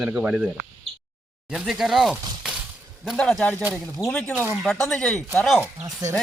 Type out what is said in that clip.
നിനക്ക് വലുത് തരാം. ജൽദി കരോ. ഇതെന്താടാ ചാടി ചാടി? ഭൂമിക്ക് നോക്കും, പെട്ടെന്ന് ചെയ് കരോ.